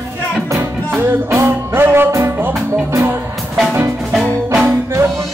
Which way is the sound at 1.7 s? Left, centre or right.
Right.